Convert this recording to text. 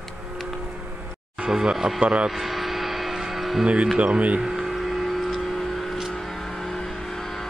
Що за апарат невідомий.